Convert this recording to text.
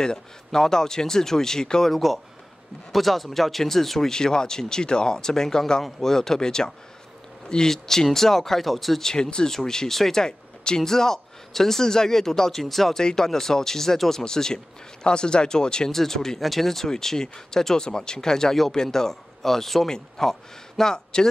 的，然后到前置处理器。各位如果不知道什么叫前置处理器的话，请记得哈，这边刚刚我有特别讲，以井字号开头之前置处理器，所以在井字号程式在阅读到井字号这一端的时候，其实在做什么事情？它是在做前置处理。那前置处理器在做什么？请看一下右边的说明。好，那前置。